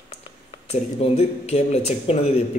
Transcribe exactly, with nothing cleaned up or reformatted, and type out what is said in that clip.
சரி, இப்போ வந்து கேபிளை செக் பண்ணது எப்படி?